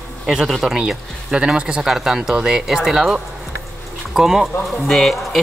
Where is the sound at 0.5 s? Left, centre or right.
Centre.